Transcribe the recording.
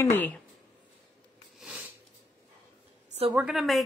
Me. So we're gonna make